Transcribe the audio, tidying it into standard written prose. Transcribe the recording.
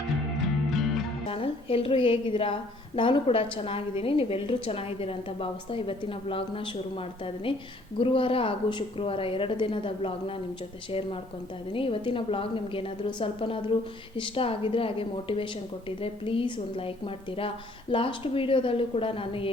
Channel. ಎಲ್ಲರೂ ಹೇಗಿದ್ದೀರಾ? ನಾನು ಕೂಡ ಚೆನ್ನಾಗಿದ್ದೀನಿ. ನೀವೆಲ್ಲರೂ ಚೆನ್ನಾಗಿದ್ದೀರಾ ಅಂತ ಭಾವಿಸ್ತಾ ಇವತ್ತಿನ ವ್ಲಾಗ್ನ ಶುರು ಮಾಡ್ತಾ ಇದ್ದೀನಿ. ಗುರುವಾರ ಹಾಗೂ ಶುಕ್ರವಾರ 2 ದಿನದ ವ್ಲಾಗ್ನ ನಿಮ್ಮ ಜೊತೆ ಶೇರ್ ಮಾಡ್ಕೊತಾ ಇದ್ದೀನಿ. ಇವತ್ತಿನ ವ್ಲಾಗ್ ನಿಮ್ಗೆ ಏನಾದರೂ ಸ್ವಲ್ಪನಾದರೂ ಇಷ್ಟ ಆಗಿದ್ರೆ, ಹಾಗೆ ಮೋಟಿವೇಶನ್ ಕೊಟ್ಟಿದ್ರೆ ಪ್ಲೀಸ್ ಒಂದು ಲೈಕ್ ಮಾಡ್ತೀರಾ? ಲಾಸ್ಟ್ ವೀಡಿಯೋದಲ್ಲೂ ಕೂಡ ನಾನು.